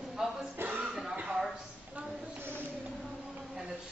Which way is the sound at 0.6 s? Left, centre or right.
Right.